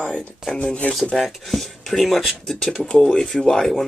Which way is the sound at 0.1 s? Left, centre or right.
Centre.